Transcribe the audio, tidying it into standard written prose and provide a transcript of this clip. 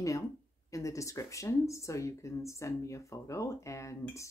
Email in the description so you can send me a photo and